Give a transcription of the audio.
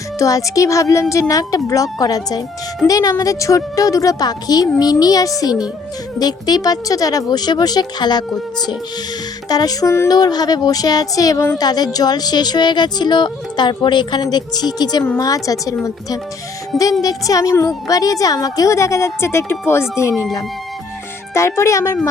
তো আজকেই ভাবলাম যে না, একটা ব্লগ করা যায়। দেন আমাদের ছোট্ট দুটো পাখি মিনি আর সিনি, দেখতেই পাচ্ছ তারা বসে বসে খেলা করছে। তারা সুন্দরভাবে বসে আছে এবং তাদের জল শেষ হয়ে গেছিলো। তারপরে এখানে দেখছি কি যে মাছ আছে এর মধ্যে। দেন দেখছি আমি মুখ বাড়িয়ে যে আমাকেও দেখা যাচ্ছে, তো একটু পোজ দিয়ে নিলাম। তারপরে আমার।